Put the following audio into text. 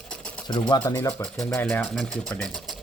สรุปว่าตอนนี้เราเปิดเครื่องได้แล้ว นั่นคือประเด็น